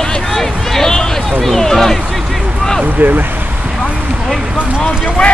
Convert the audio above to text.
Well done, Jamie.